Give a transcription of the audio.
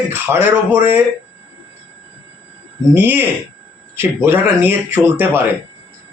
ঘাড়ের ওপরে নিয়ে সেই বোঝাটা নিয়ে চলতে পারে।